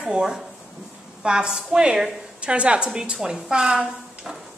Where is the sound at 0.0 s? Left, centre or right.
Centre.